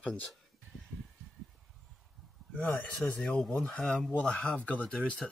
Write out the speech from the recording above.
Happens. Right, so there's the old one. What I have got to do is take